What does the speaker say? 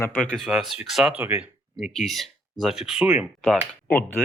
Наприклад, зараз фіксатори якісь зафіксуємо. Так, 1.